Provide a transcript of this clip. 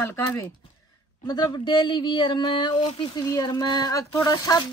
का वे, मतलब daily wear में, ऑफिस वियर में, अब थोड़ा शादी।